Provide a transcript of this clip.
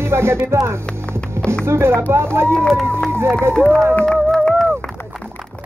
Спасибо, капитан. Супер, поаплодировали, ниндзя, капитан.